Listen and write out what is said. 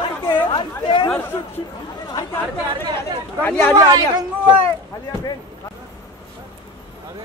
Alia Alia Alia.